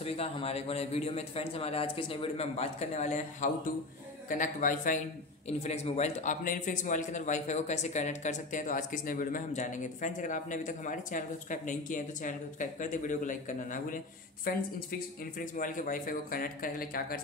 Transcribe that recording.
सभी का हमारे एक नए वीडियो में। फ्रेंड्स, हमारे आज के इस नए वीडियो में हम बात करने वाले हैं how to connect WiFi in Infinix mobile. तो आपने इन्फिनिक्स मोबाइल के अंदर वाईफाई को कैसे कनेक्ट कर सकते हैं, तो आज के इस नए वीडियो में हम जानेंगे। तो फ्रेंड्स, अगर आपने अभी तक हमारे चैनल को सब्सक्राइब नहीं किए हैं तो चैनल को सब्सक्राइब कर दे, वीडियो को लाइक करना ना भूलें। Friends, Infinix mobile के वाईफाई को कनेक्ट करने के लिए क्या कर